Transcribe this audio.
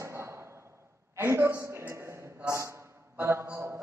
Endoskeleton इनका बना हुआ होता है।